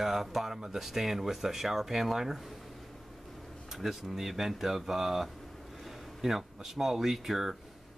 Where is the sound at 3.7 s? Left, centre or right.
Centre.